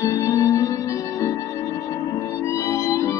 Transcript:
(no speech)